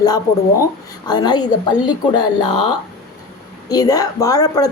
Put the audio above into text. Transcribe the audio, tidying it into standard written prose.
லா போடுவோம். அதனால் இதை பள்ளிக்கூட லா, இதை வாழைப்பழ.